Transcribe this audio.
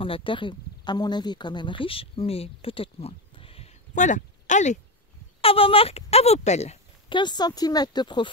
La terre est, à mon avis, quand même riche, mais peut-être moins. Voilà, allez, à vos marques, à vos pelles. 15 cm de profondeur.